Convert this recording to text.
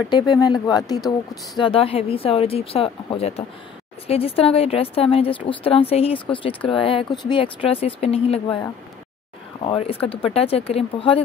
दुपट्टे पे मैं लगवाती तो वो कुछ ज़्यादा हैवी सा और अजीब सा हो जाता, इसलिए जिस तरह का ये ड्रेस था मैंने जस्ट उस तरह से ही इसको स्टिच करवाया है, कुछ भी एक्स्ट्रा से इस पर नहीं लगवाया। और इसका दुपट्टा चेक करें, बहुत ही।